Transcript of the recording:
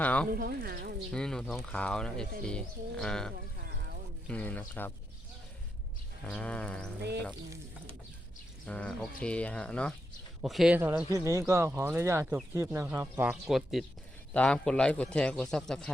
ขาว หนูท้องขาว นี่หนูท้องขาวนะ FC หนูท้องขาว นี่นะครับ นะครับ โอเคฮะเนาะโอเคสำหรับคลิปนี้ก็ขออนุญาตจบคลิปนะครับ ฝากกดติดตามกดไลค์กดแชร์กด Subscribe.